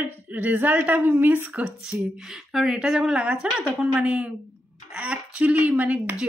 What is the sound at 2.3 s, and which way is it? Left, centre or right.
A woman's voice, centre.